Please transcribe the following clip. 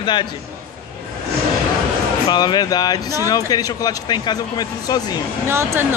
Verdade. Fala a verdade, senão aquele chocolate que tá em casa eu vou comer tudo sozinho. Nota.